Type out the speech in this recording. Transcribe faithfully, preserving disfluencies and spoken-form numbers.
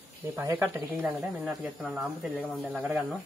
මේ පහේ කට්ට ටික ඊළඟට මෙන්න අපි ගත්තා නම් ලාම්පු තෙල් එක මම දැන් ළඟට ගන්නවා.